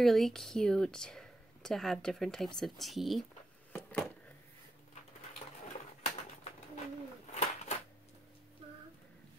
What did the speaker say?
Really cute to have different types of tea.